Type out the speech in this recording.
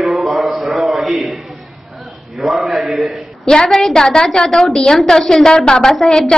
ಬಹಳ ಸರಳವಾಗಿ ನಿವಾರಣೆ ಆಗಿದೆ. यावेळी दादा जाधव, डीएम तहसीलदार बाबासाहेब.